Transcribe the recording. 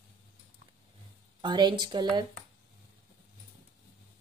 Orange colour.